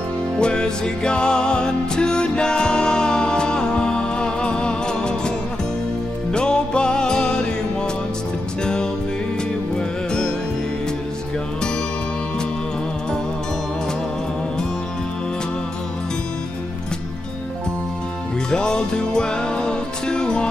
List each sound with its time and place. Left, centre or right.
0.4 s music: centre
6.3 s music: centre
9.8 s music: centre
18.5 s music: centre